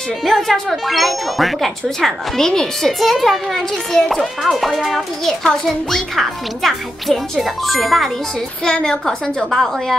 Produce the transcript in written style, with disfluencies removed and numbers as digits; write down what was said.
没有教授的 title，我不敢出场了。李女士，今天就来看看这些985、211毕业，号称低卡、平价还减脂的学霸零食。虽然没有考上985、211。